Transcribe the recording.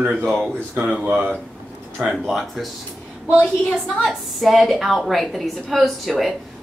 Though, is going to try and block this? Well, he has not said outright that he's opposed to it.